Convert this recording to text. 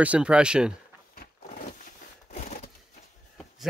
First impression.